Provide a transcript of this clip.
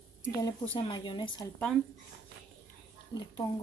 Ya le puse mayonesa al pan. Le pongo.